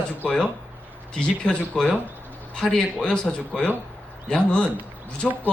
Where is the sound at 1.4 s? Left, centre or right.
Centre.